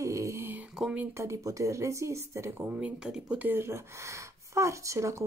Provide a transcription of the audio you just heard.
Convinta di poter resistere, convinta di poter farcela.